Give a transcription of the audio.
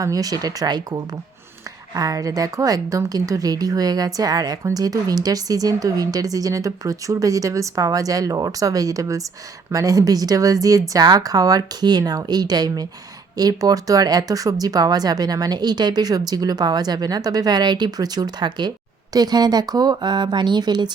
আমিও সেটা ট্রাই করব। আর দেখো একদম কিন্তু রেডি হয়ে গেছে। আর এখন যেহেতু উইন্টার সিজন, তো উইন্টার সিজনে তো প্রচুর ভেজিটেবলস পাওয়া যায়, lots of vegetables, মানে ভেজিটেবলস দিয়ে যা খাওয়ার খেয়ে নাও এই টাইমে। এরপর তো আর এত সবজি পাওয়া যাবে না, মানে এই টাইপের সবজিগুলো পাওয়া যাবে না, তবে ভ্যারাইটি প্রচুর থাকে। তো এখানে দেখো বানিয়ে ফেলেছি।